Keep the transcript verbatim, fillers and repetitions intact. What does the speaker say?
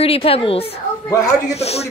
Fruity Pebbles. Well, how'd you get the Fruity